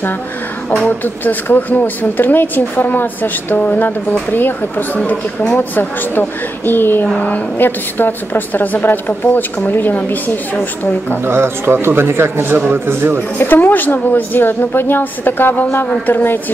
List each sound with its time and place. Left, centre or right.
0.8 s speech: left
7.2 s a woman's voice: left
7.5 s speech: left
11.2 s speech: right
12.5 s speech: right
13.4 s speech: left